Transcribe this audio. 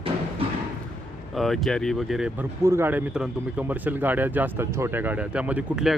Carry वगैरे भरपूर गाड्या मित्रांनो. तुम्ही कमर्शियल गाड्या ज्या असतात, छोट्या गाड्या, त्यामध्ये कुठल्या.